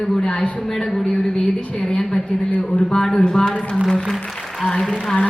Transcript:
കൂടെ ആയിഷുമ്മയുടെ കൂടി ഒരു വേദി ഷെയർ ചെയ്യാൻ പറ്റിയതിൽ ഒരുപാട് ഒരുപാട് സന്തോഷം. ഇവിടെ കാണാൻ.